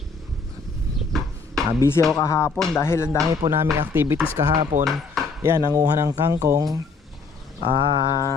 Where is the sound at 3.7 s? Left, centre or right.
Right.